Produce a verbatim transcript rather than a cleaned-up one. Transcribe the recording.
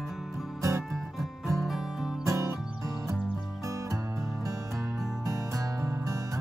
(no speech)